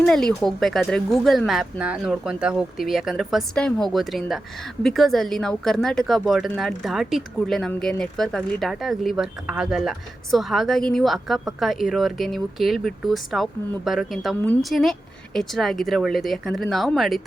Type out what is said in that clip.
ಟ್ರೈನಲ್ಲಿ ಹೋಗಬೇಕಾದ್ರೆ ಗೂಗಲ್ ಮ್ಯಾಪ್ನ ನೋಡ್ಕೊತಾ ಹೋಗ್ತೀವಿ, ಯಾಕಂದರೆ ಫಸ್ಟ್ ಟೈಮ್ ಹೋಗೋದ್ರಿಂದ. Because ಅಲ್ಲಿ ನಾವು ಕರ್ನಾಟಕ ಬಾರ್ಡ್ರನ್ನ ದಾಟಿದ ಕೂಡಲೇ ನಮಗೆ ನೆಟ್ವರ್ಕ್ ಆಗಲಿ ಡಾಟಾ ಆಗಲಿ ವರ್ಕ್ ಆಗಲ್ಲ. ಸೊ ಹಾಗಾಗಿ ನೀವು ಅಕ್ಕಪಕ್ಕ ಇರೋರಿಗೆ ನೀವು ಕೇಳಿಬಿಟ್ಟು ಸ್ಟಾಪ್ ಬರೋಕ್ಕಿಂತ ಮುಂಚೆಯೇ ಎಚ್ಚರ ಆಗಿದ್ದರೆ ಒಳ್ಳೆಯದು. ಯಾಕಂದರೆ ನಾವು ಮಾಡಿದ.